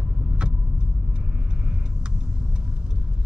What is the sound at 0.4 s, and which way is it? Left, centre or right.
Vehicle, right.